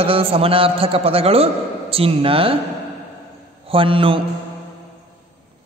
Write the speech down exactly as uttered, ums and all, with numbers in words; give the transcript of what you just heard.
ಪದದ ಸಮಾನಾರ್ಥಕ ಪದಗಳು ಚಿನ್ನ, ಹೊನ್ನು.